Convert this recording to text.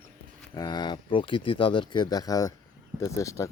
প্রকৃতি তাদেরকে দেখাতে চেষ্টা।